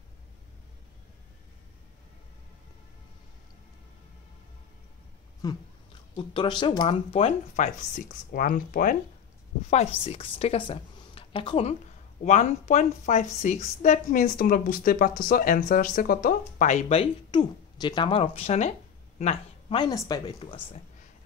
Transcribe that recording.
উত্তর আসছে 1.56, 1.56, ঠিক আছে। এখন 1.56, that means তোমরা বুঝতে পারতেছো অ্যান্সার আসছে কত, pi by two, যেটা আমার অপশানে নাই, minus pi by two আছে।